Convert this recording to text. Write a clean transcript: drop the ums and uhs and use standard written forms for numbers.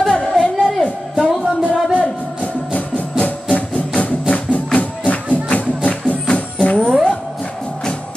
Elleri davulla beraber. Oh!